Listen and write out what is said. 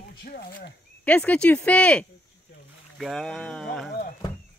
Qu'est-ce que tu fais?